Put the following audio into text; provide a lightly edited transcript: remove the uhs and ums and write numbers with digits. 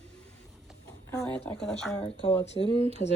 Evet arkadaşlar, kahvaltım hazır.